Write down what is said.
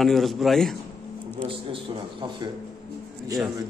Kullanıyoruz burayı. Burası restoran, kafe. Evet.